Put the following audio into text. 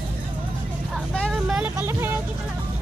मैंने पहले फिर कितना।